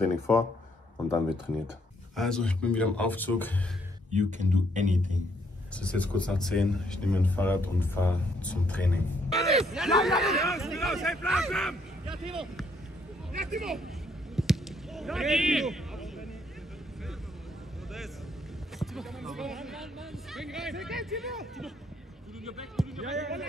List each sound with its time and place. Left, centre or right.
0.9 s speech: centre
4.1 s speech: right
5.8 s speech: centre
14.3 s a sound: centre
18.8 s speech: centre
22.8 s speech: centre